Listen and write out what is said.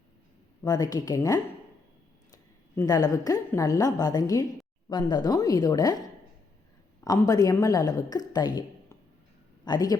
வதக்கிக்கங்க. இந்த அளவுக்கு நல்லா வதங்கி வந்ததும் இதோட 50 ml அளவுக்கு தயிர், அதிக.